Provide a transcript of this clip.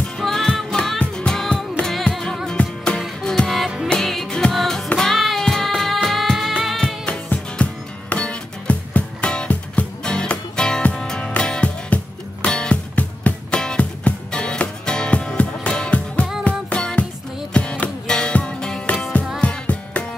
For one moment, let me close my eyes. When I'm finally sleeping, you won't make me stop.